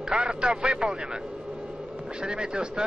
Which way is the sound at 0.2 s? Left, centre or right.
Centre.